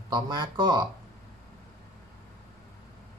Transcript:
ต่อมาก็